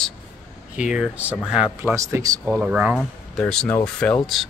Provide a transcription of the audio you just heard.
Here, some hard plastics all around. There's no felt.